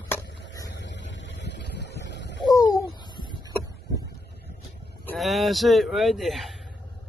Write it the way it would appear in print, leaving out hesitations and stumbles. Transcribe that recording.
Woo! That's it right there.